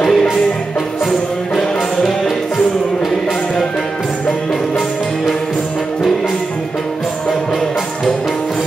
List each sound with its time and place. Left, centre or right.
0.0 s music: centre
2.0 s music: centre